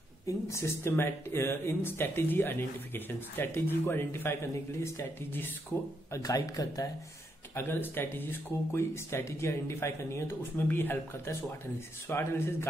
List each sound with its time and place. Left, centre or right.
0.5 s speech: left
6.1 s speech: left
7.5 s a man's voice: left